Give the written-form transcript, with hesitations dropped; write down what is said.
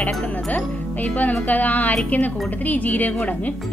കിടക്കുന്നത്. ഇപ്പോൾ നമുക്ക് ആ അരയ്ക്കുന്ന കൂട്ടത്തിൽ ഈ ജീരകം കൂടെ അങ്ങ്.